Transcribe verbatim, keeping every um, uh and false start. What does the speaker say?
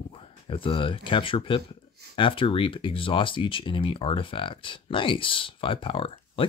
Got the Capture Pip. After Reap, exhaust each enemy artifact. Nice. Five power. I like